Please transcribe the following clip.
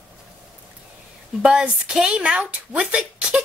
Buzz came out with a